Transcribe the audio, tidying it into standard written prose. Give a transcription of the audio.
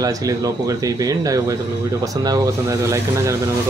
आज के लिए ब्लॉग को करते हैं and. I hope आप लोग वीडियो पसंद आएगा, पसंद आए तो लाइक करना, चैनल पर।